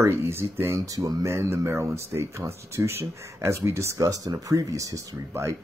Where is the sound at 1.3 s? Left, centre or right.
Right.